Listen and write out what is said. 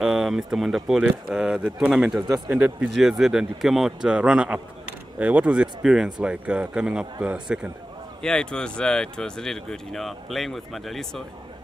Mr. Mwendapole, the tournament has just ended, PGAZ, and you came out runner-up. What was the experience like coming up second? Yeah, it was really good, you know, playing with Madaliso.